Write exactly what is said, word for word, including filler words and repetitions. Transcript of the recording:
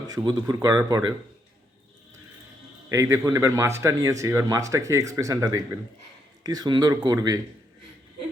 শুভ দুপুর করার পরে। এই দেখুন, এবার মাছটা নিয়েছে, এবার মাছটা খেয়ে এক্সপ্রেশনটা দেখবেন কি সুন্দর করবে।